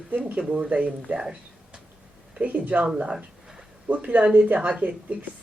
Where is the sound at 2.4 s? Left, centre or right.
Right.